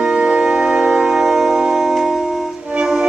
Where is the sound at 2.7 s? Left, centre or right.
Centre.